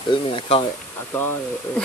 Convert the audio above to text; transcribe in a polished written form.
Look at me, I caught it. I caught it.